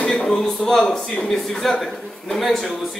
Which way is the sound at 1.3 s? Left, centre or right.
Centre.